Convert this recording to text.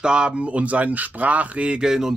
Und seinen Sprachregeln und